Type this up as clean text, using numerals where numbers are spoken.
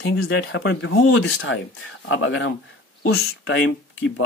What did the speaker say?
Things that happened before this time. अब अगर हम उस टाइम की।